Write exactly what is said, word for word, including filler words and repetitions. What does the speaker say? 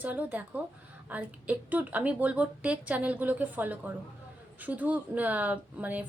চলো দেখো। আর একটু আমি বলবো, টেক চ্যানেলগুলোকে ফলো করো। শুধু মানে।